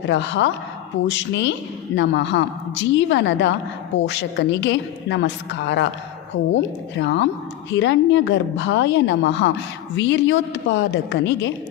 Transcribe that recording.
ರಹ ಪೂಷ್ಣೇ ನಮಃ. ಜೀವನದ ಪೋಷಕನಿಗೆ ನಮಸ್ಕಾರ. ಓಂ ರಾಂ ಹಿರಣ್ಯಗರ್ಭಾಯ ನಮಃ. ವೀರ್ಯೋತ್ಪಾದಕನಿಗೆ.